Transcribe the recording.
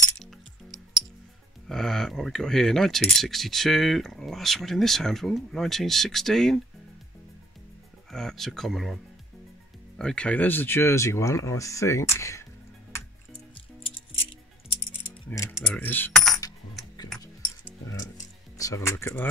What we got here? 1962. Last one in this handful. 1916. It's a common one. Okay, there's the Jersey one. I think. Yeah, there it is. Oh, God. Let's have a look at